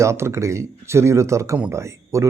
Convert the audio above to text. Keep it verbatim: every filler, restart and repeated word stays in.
യാത്രക്കിടയിൽ ചെറിയൊരു തർക്കമുണ്ടായി. ഒരു.